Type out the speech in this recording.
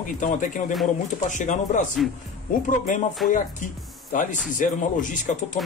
Então até que não demorou muito para chegar no Brasil. O problema foi aqui, tá? Eles fizeram uma logística totalmente